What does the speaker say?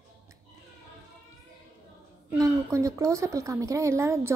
நாங்கள் கொஞ்சம் க்ளோஸ்அப்பில் காமிக்கிறோம். எல்லோரும்.